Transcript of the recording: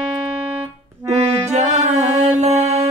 उजाला।